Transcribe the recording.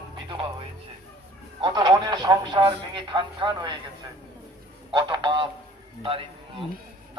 বিধবা হয়েছে, কত বোনের সংসার ভেঙে খান খান হয়ে গেছে, কত বাপ তার।